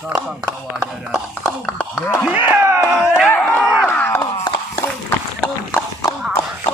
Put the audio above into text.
Kakang Kawadarani.